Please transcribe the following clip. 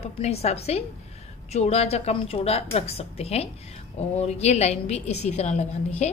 अपने हिसाब से चौड़ा या कम चौड़ा रख सकते हैं। और ये लाइन भी इसी तरह लगानी है।